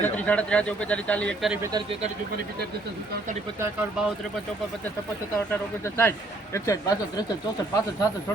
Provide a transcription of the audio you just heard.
36, 37, 39, 40, 41, 42, 43, 44, 45, 46, 47, 48, 50, 51, 52, 53, 54, 50, 56, 57, 18, 59, 60, 61, 62, 63, 64, 65, 66.